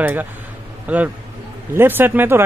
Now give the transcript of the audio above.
रहेगा। अगर left side में तो।